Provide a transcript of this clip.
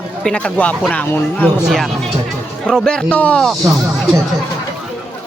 Pinakagwapo namon. Amo siya. Roberto!